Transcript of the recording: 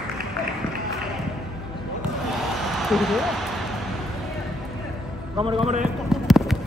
頑張れ頑張れ。